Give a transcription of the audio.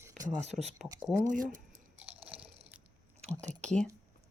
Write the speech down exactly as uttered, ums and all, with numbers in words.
При вас розпаковую отакі.